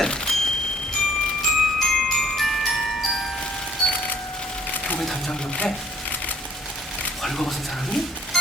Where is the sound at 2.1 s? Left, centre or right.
Centre.